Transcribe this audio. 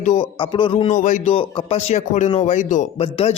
આપણો રૂનો વાયદો, કપાસિયા ખોળનો વાયદો બધા જ.